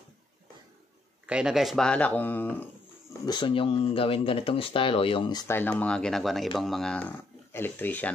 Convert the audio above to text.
Kayo na guys bahala kung gusto nyong gawin ganitong style o yung style ng mga ginagawa ng ibang mga electrician.